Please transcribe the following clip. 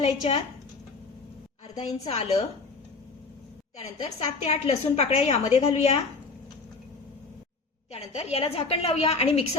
घालायच्यात. अर्धा इंच आलं, त्यानंतर 7 ते 8 लसूण पाकळ्या यामध्ये घालूया. त्यानंतर याला झाकण लावूया आणि मिक्सर.